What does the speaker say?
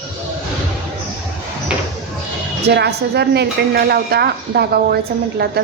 जर असं जर नेलपेंट न लावता धागा ओवायचा म्हटला तर.